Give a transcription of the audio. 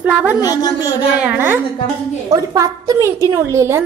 Flower making വീഡിയോയാണ്. ഒരു 10 മിനിറ്റിനുള്ളിൽ.